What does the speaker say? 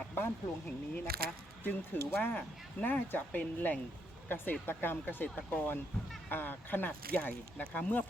บ้านพลวงแห่งนี้นะคะ จึงถือว่าน่าจะเป็นแหล่งเกษตรกรรมเกษตรกร ขนาดใหญ่นะคะเมื่อ